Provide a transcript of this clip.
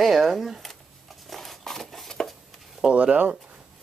And pull it out.